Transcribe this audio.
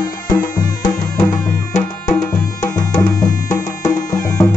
(no speech)